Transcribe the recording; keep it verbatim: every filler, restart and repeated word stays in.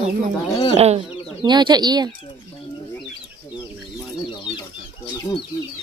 Ừ, nhớ cho ý.